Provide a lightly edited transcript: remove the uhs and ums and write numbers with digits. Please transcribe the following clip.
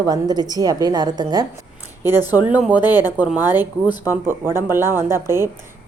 வந்துடுச்சு அப்படின்னு அர்த்தங்க. இதை சொல்லும் போதே எனக்கு ஒரு மாதிரி கூஸ் பம்ப், உடம்பெல்லாம் வந்து அப்படியே.